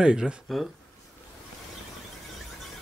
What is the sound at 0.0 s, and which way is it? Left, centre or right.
Speech, centre.